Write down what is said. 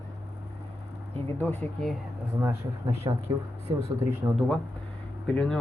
І відосики з наших нащадків 700-річного дуба. Біля нього.